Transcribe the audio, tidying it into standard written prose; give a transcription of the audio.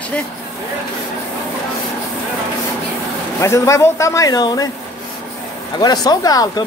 Né? Mas você não vai voltar mais não, né? Agora é só o Galo.